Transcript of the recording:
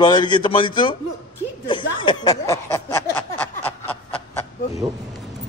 Want to get the money too? Look, keep the dollar for that. Yep.